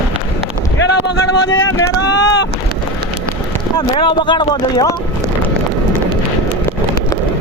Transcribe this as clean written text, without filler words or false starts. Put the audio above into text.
મેળો બગાડવો જોઈએ, મેળો. આ મેળો બગાડવો જોઈએ હો.